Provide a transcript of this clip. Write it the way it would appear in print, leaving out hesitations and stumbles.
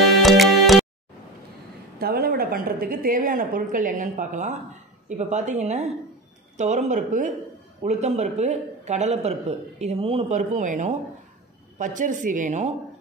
தவளை வடை பண்ணுறதுக்கு தேவையான பொருட்கள் என்னென்னு பார்க்கலாம். இப்போ பார்த்தீங்கன்னா துவரம்பருப்பு, உளுத்தம்பருப்பு, கடலைப்பருப்பு, இது 3 பருப்பும் வேணும். பச்சரிசி வேணும்.